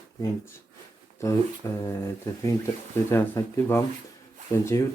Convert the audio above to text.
Więc to ten film, który teraz nagrywam, będzie jutro.